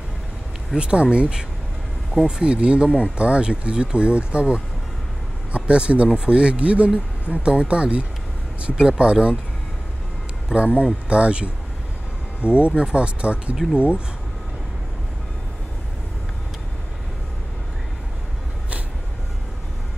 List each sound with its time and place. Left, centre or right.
0.7 s speech: centre
10.5 s speech: right